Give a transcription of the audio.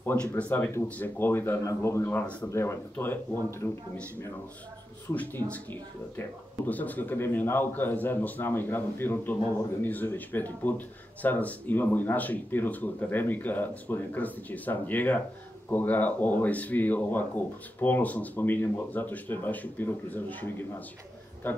On će predstaviti uticaj COVID-a na globalni lanac snabdevanja. To je u ovom trenutku, mislim, jedna od suštinskih tema. Srpska akademija nauka zajedno s nama i gradom Pirotom ovo organizuje već peti put. Sada imamo i našeg pirotskog akademika, gospodina Krstića iz San Diego, koga svi ovako s ponosom spominjemo zato što je baš u Pirotu završio gimnaziju. Tako.